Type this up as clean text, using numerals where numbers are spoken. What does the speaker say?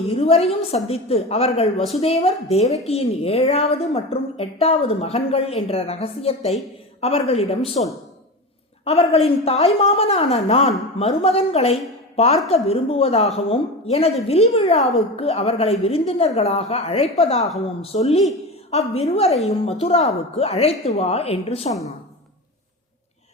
இருவரையும் சந்தித்து அவர்கள் வசுதேவர் தேவகியின் 7வது மற்றும் 8வது மகன்கள் என்ற ரகசியத்தை அவர்களிடம் சொல். அவர்களின் தாய்மாமனான நான் மருமகன்களை பார்க்க விரும்புவதாகவும் எனது வில்விழாவுக்கு அவர்களை விருந்தினர்களாக அழைப்பதாகவும் சொல்லி அவ்விருவரையும் மதுராவுக்கு அழைத்து வா என்று சொன்னான்.